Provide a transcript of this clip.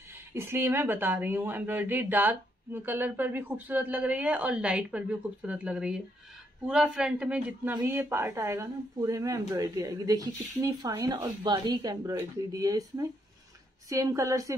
इसलिए मैं बता रही हूँ। Embroidery dark colour पर भी खूबसूरत लग रही है और लाइट पर भी खूबसूरत लग रही है। पूरा फ्रंट में जितना भी ये पार्ट आएगा ना, पूरे में एम्ब्रॉयडरी आएगी। देखिए कितनी फाइन और बारीक एम्ब्रॉयडरी दी है इसमें। सेम कलर से।